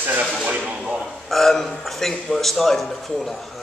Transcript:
Set up and waiting on the ball? I think, well, it started in the corner.